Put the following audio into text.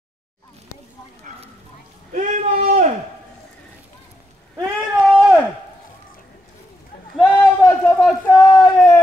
Eloi! Eloi! Lema sabachthani?